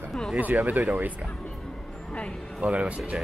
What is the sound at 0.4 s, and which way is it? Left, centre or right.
Speech, right.